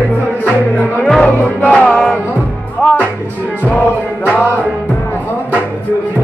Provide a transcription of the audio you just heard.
Yolundan. Geçir çok dar.